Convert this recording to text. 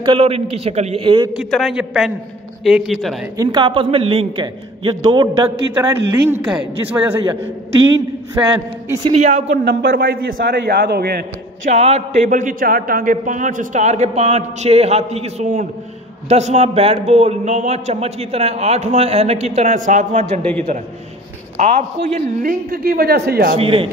शक्ल और इनकी शक्ल ये एक की तरह, ये पेन एक ही तरह है, इनका आपस में लिंक है, ये दो डक की तरह लिंक है, जिस वजह से यह तीन फैन, इसलिए आपको नंबर वाइज ये सारे याद हो गए हैं। 4 टेबल की 4 टांगे, 5 स्टार के 5, 6 हाथी की सूंड, 10वां बैट बॉल, 9वां चम्मच की तरह, 8वां ऐनक की तरह, 7वां झंडे की तरह। आपको ये लिंक की वजह से याद। तस्वीरें।